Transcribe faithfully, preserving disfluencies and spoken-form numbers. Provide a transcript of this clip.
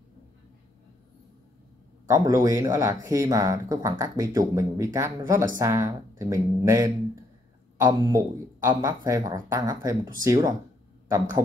Có một lưu ý nữa là khi mà cái khoảng cách bi chủ mình và bi cát nó rất là xa thì mình nên âm mũi, âm áp phê hoặc là tăng áp phê một chút xíu thôi, tầm không.